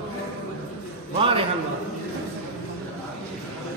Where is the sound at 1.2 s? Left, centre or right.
Centre.